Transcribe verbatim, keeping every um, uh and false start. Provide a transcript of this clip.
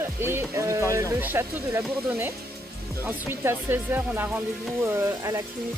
Et euh, le château de la Bourdonnais. Ensuite, à seize heures, on a rendez-vous euh, à la clinique.